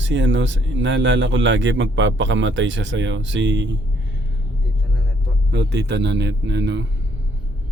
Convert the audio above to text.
Si ano, naalala ko lagi magpapakamatay siya sa'yo. Si Tita Nanette po. Oh, Tita Nanette, ano.